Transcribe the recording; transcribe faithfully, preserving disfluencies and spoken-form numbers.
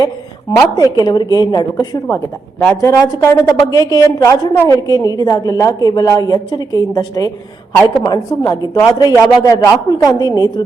ಮತ್ತೆ ಕೆಲವರಿಗೆ ನಡುಕ ಶುರುವಾಗಿದೆ. ರಾಜ್ಯ ರಾಜಕಾರಣದ ಬಗ್ಗೆ ಕೆಎನ್ ರಾಜಣ್ಣ ಹೇಳಿಕೆ ನೀಡಿದಾಗಲೆಲ್ಲ ಕೇವಲ ಎಚ್ಚರಿಕೆಯಿಂದಷ್ಟೇ ಹೈಕಮಾಂಡ್ ಸುಮ್ಮನಾಗಿತ್ತು. ಆದರೆ ಯಾವಾಗ ರಾಹುಲ್ ಗಾಂಧಿ ನೇತೃತ್ವ.